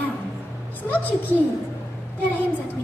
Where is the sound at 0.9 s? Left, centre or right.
Left.